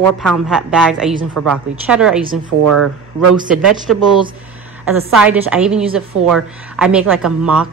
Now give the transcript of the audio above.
4-pound bags. I use them for broccoli cheddar. I use them for roasted vegetables. As a side dish, I even use it for, I make like a mock.